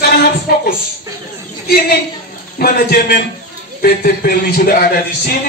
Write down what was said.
Sekarang harus fokus. Ini manajemen PT Pelni sudah ada di sini.